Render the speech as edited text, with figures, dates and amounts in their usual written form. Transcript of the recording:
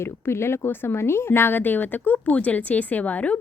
పిల్లల కోసమని నాగదేవతకు పూజలు చేసేవారు.